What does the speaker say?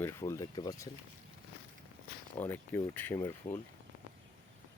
ফুল দেখতে পাচ্ছেন, অনেক কিউট শিমের ফুল।